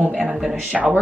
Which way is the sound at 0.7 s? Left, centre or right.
Right.